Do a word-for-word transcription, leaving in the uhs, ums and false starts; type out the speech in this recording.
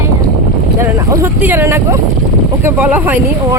জানে না, ও সত্যি জানে না গো, ওকে বলা হয়নি। ও।